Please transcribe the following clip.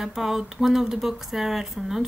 About one of the books that I read from